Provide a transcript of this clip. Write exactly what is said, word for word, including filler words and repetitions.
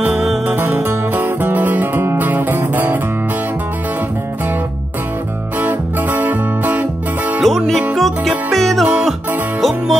Lo único que pido, como